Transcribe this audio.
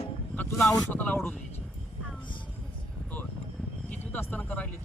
का तुला आवड, स्वतःला आवड होती याची? होय. कितवीत असताना करायली?